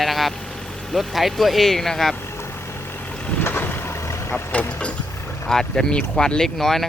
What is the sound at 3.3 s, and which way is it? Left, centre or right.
Vehicle, left.